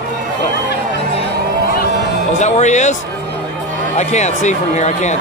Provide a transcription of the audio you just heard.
Oh, is that where he is? I can't see from here. I can't.